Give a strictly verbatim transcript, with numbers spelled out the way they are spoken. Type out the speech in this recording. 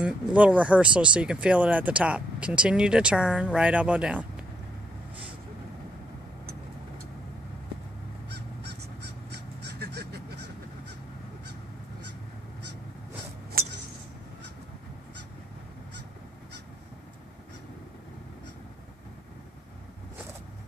Little rehearsal so you can feel it at the top. Continue to turn, right elbow down.